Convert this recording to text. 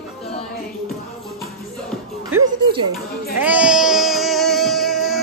Who is the DJ? Hey!